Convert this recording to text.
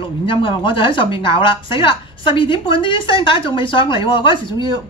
錄完音㗎嘛，我就喺上面熬啦，死啦！12點半呢啲聲帶仲未上嚟喎，嗰陣時仲要。